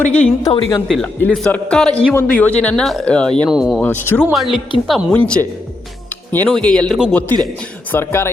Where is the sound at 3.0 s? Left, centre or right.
Centre.